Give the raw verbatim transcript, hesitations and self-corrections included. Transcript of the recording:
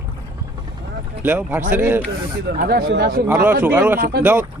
লেও ভাটছে রে। আরো আসুক, আরো আসুক, দাও।